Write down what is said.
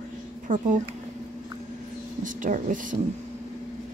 Purple. I'll start with some.